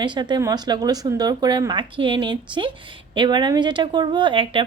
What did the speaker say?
সাথে মশলাগুলো সুন্দর করে মাখিয়ে নিচ্ছি। এবার আমি যেটা করব, একটা